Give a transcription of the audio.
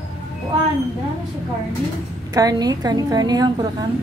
Kuan, gana siya karne. Karne, karne, karne hang kurakan.